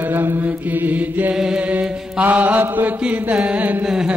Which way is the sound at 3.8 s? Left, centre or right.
Centre.